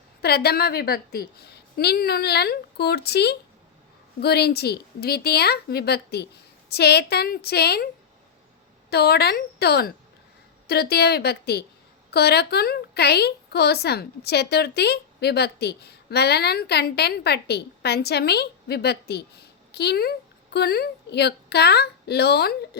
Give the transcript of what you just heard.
ప్రథమ విభక్తి. నిన్నులన్ కూర్చి గురించి ద్వితీయ విభక్తి. చేతన్ చేన్ తోడన్ తోన్ తృతీయ విభక్తి. కొరకున్ కై కోసం చతుర్థి విభక్తి. వలనన్ కంటెన్ పట్టి పంచమి విభక్తి. కిన్ కున్ యొక్క లోన్.